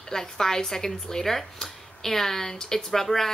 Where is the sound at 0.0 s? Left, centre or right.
Centre.